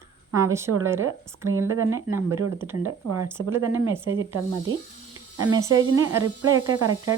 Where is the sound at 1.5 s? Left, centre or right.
Right.